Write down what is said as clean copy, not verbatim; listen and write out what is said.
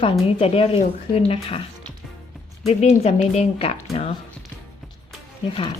ฝั่งนี้จะได้เร็วขึ้นนะคะ ริบบิ้นจะไม่เด้งกลับเนาะ นี่ค่ะ